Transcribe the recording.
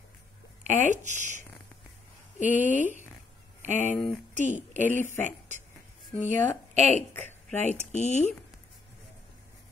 H A N T, elephant. And here egg, write E.